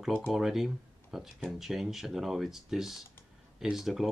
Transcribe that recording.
Clock already, but you can change. I don't know if it's this is the clock.